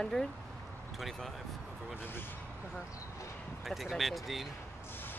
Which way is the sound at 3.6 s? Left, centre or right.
Centre.